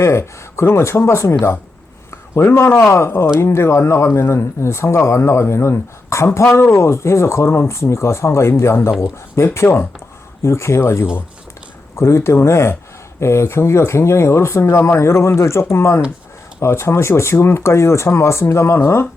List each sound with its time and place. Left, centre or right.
0.0 s speech: left
2.0 s a sound: left
3.4 s speech: left
18.8 s speech: left